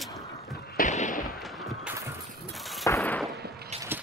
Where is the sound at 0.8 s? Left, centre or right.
Left.